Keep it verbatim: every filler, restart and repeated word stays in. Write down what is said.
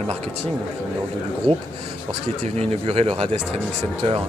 Marketing, donc le numéro deux du groupe, lorsqu'il était venu inaugurer le Rades Training Center.